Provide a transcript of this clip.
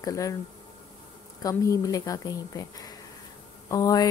Colour कम ही मिलेगा कहीं पे। और।